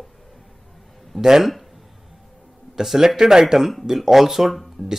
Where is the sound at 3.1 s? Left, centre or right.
Centre.